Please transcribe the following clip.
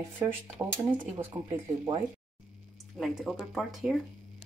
I first opened it, it was completely white, like the upper part here.